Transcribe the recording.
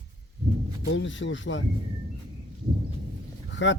Полностью ушла. Хата.